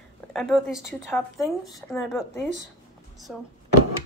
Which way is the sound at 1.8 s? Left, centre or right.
Centre.